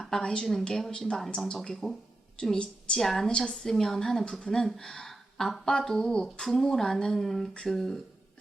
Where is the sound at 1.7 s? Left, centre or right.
Centre.